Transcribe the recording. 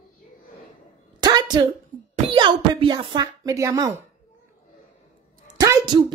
Title bi a wopɛ bi afa, mede ama wo. Title.